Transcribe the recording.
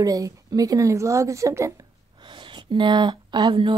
Today, making any vlog or something? Nah, I have no.